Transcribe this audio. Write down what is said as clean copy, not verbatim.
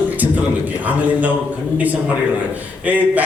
ಚಿತ್ರರಂಗಕ್ಕೆ. ಆಮೇಲಿಂದ ಅವರು ಕಂಡೀಷನ್ ಮಾಡಿ ಹೇಳಿದ್ರೆ, ಏ.